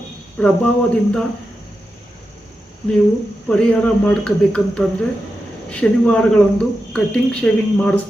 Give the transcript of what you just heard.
ಪ್ರಭಾವದಿಂದ ನೀವು ಪರಿಹಾರ ಮಾಡ್ಕೋಬೇಕಂತಂದರೆ ಶನಿವಾರಗಳಂದು ಕಟ್ಟಿಂಗ್ ಶೇವಿಂಗ್ ಮಾಡಿಸ್.